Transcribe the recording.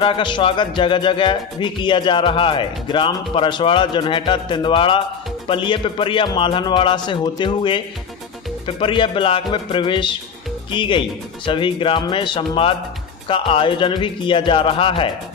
का स्वागत जगह जगह भी किया जा रहा है। ग्राम परसवाड़ा, जुनहेटा, तिंदवाड़ा, पलिया पिपरिया, मालहनवाड़ा से होते हुए पिपरिया ब्लॉक में प्रवेश की गई। सभी ग्राम में संवाद का आयोजन भी किया जा रहा है।